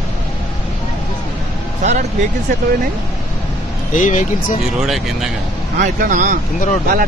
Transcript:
Sir, ఆడికి vehicles ఎట్లా పోయినాయి? ఏ వెహికల్స్? ఈ రోడే కిందగా. ఇట్లానా? కింద రోడ్డు.